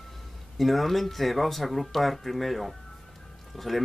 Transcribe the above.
Y nuevamente vamos a agrupar primero los elementos.